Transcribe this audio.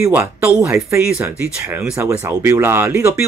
啊，都係非常之搶手嘅手錶啦。呢個錶。